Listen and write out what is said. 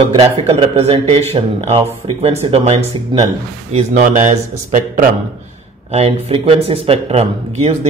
The graphical representation of frequency domain signal is known as spectrum, and frequency spectrum gives the